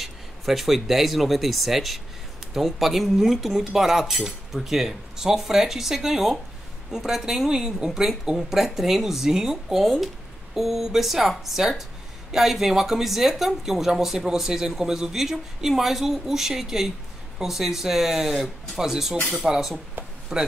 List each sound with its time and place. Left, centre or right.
0.0 s speech: centre
9.8 s speech: centre
20.0 s a sound: right